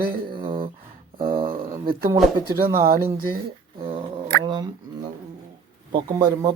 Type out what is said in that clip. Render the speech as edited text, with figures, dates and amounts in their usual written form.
വിത്ത് മുളപ്പിച്ചിട്ട് 4 inch ഓളം പൊക്കം വരുമ്പോൾ.